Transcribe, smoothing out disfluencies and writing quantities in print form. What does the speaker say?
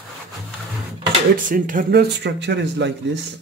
So its internal structure is like this.